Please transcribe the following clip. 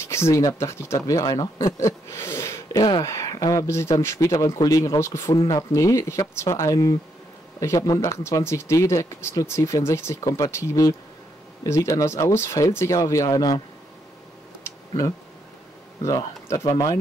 Ich gesehen habe, dachte ich, das wäre einer. Ja, aber bis ich dann später beim Kollegen rausgefunden habe, nee, ich habe zwar einen, ich habe einen 128D, der ist nur C64 kompatibel. Er sieht anders aus, verhält sich aber wie einer. Ne? So, das war meiner.